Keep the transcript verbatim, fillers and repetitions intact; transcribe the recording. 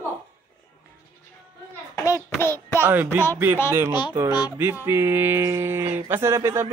Beep, beep, Ay, beep beep de motor. Beep beep. Asa dapit?